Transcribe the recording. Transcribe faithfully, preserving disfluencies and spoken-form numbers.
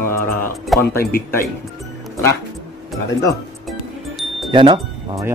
Uh, one time, big time. Tara, natin to. Yan, no? Oh, yan.